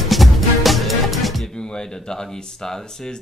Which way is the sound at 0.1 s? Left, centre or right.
Centre.